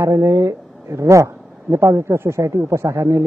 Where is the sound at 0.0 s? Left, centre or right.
Right.